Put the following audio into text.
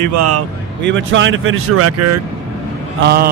We've been trying to finish a record.